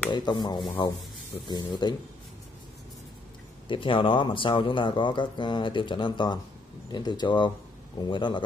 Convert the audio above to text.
Với tông màu màu hồng cực kỳ nữ tính. Tiếp theo đó, mặt sau chúng ta có các tiêu chuẩn an toàn đến từ châu Âu, cùng với đó là.